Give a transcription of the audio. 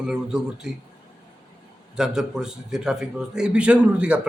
ঊর্ধ্বগতি, যানজট পরিস্থিতি, ট্রাফিক ব্যবস্থা, এই বিষয়গুলোর দিকে আপনার।